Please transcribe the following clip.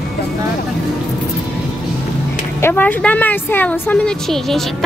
Eu vou ajudar a Marcela, só um minutinho, gente.